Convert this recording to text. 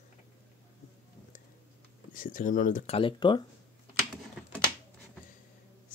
Second one is the collector.